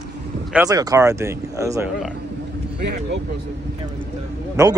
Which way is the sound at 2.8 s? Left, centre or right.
Right.